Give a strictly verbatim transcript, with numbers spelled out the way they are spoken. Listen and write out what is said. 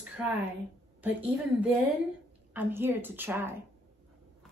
Cry, but even then, I'm here to try.